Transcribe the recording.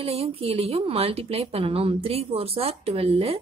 மேலையும் கீழையும் மல்டிப்ளை பண்ணணும். 3 4 are 12.